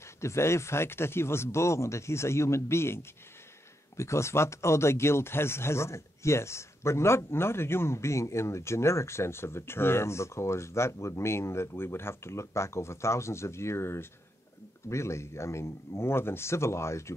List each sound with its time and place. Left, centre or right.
0.2 s speech: left